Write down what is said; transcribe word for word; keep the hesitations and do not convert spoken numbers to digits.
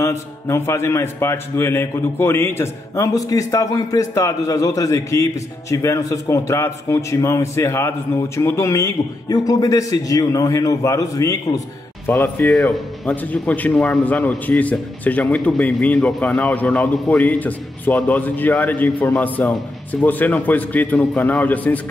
Santos não fazem mais parte do elenco do Corinthians. Ambos que estavam emprestados às outras equipes tiveram seus contratos com o Timão encerrados no último domingo e o clube decidiu não renovar os vínculos. Fala, fiel! Antes de continuarmos a notícia, seja muito bem-vindo ao canal Jornal do Corinthians, sua dose diária de informação. Se você não for inscrito no canal, já se inscreva.